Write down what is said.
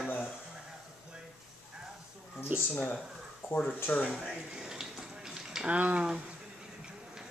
That. I'm missing a quarter turn. Oh.